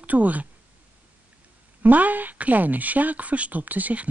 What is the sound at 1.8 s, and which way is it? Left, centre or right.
A woman's voice, right.